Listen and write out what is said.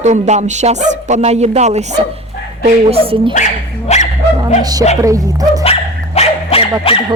Потім дам. Щас понаїдалися по осені. Вони ще приїдуть. Треба підготувати.